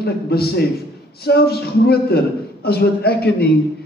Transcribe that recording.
Besef, selfs groter as wat ek en u.